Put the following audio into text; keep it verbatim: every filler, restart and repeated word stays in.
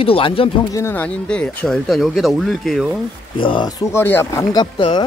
도 완전 평지는 아닌데, 자, 일단 여기에다 올릴게요. 야, 쏘가리야 반갑다.